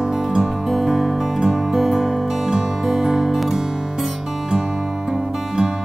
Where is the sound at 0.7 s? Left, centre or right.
Centre.